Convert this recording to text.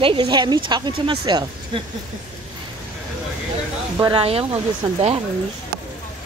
They just had me talking to myself. But I am going to get some batteries.